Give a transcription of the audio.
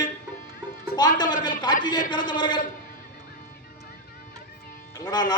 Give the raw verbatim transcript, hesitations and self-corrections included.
பாண்டவர்கள் காட்டிலே பிறந்தவர்கள். எங்கடா?